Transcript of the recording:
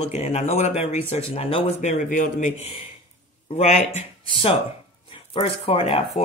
Looking at, and I know what I've been researching. I know what's been revealed to me, right? So, first card out for